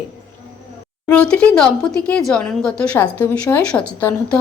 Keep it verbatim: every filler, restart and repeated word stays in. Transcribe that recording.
প্রতিটি দম্পতিকে জননগত স্বাস্থ্য বিষয়ে সচেতন হতে।